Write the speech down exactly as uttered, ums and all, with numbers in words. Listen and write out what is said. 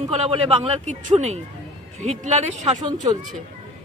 শৃঙ্খলা বলে বাংলার কিচ্ছু নেই, হিটলারের শাসন চলছে।